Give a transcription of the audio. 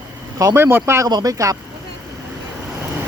ของไม่หมดป้าก็บอกไม่กลับ